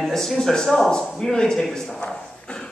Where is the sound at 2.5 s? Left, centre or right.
Centre.